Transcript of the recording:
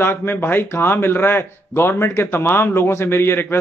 लाख में भाई कहाँ मिल रहा है? गवर्नमेंट के तमाम लोगों से मेरी ये रिक्वेस्ट।